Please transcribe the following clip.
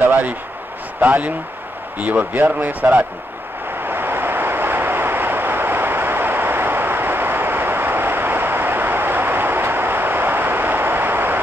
Товарищ Сталин и его верные соратники.